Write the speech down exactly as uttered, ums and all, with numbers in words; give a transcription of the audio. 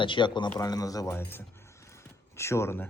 Чи як вона правильно називається? Чорне.